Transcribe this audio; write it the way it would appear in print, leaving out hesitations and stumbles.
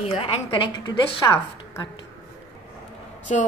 Here and connect it to the shaft. Cut. So